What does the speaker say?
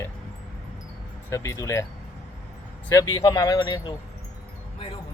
เซลบีดูแล เซลบีเข้ามาไหมวันนี้ดู ไม่รู้ผม